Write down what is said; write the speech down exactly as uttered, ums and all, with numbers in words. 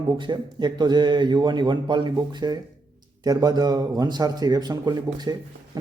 Book છે. એક તો જે યુવાની વનપાલની બુક છે, ત્યારબાદ વનસારથી વેબ સંકુલની બુક છે.